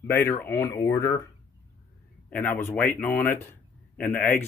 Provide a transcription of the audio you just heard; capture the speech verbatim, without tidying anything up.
On order, and I was waiting on it, and the eggs